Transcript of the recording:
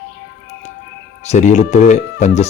ശരീരത്തിലെ പഞ്ചസാര.